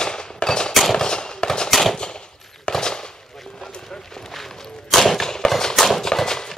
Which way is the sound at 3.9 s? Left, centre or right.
Centre.